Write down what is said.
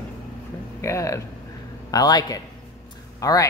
Pretty good. I like it. All right.